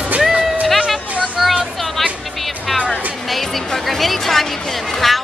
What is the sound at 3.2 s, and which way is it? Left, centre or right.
Speech, centre.